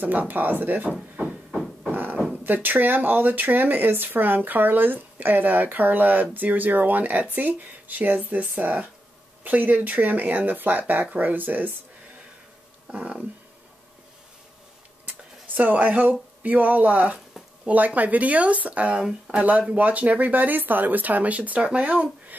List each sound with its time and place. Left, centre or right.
0.0 s speech: right
1.9 s beatboxing: right
2.3 s speech: right
12.9 s speech: right
15.4 s speech: right